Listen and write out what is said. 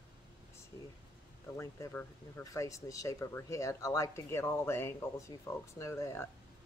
See the length of her, her face and the shape of her head. I like to get all the angles, you folks know that.